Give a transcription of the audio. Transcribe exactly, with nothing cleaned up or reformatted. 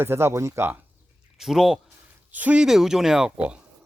되다 보니까 주로 수입에 의존해 갖고.